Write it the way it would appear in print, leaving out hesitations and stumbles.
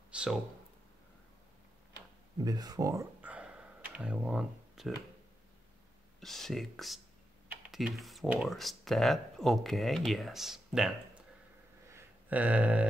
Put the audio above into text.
So before I want to 64 step, okay, yes. Then.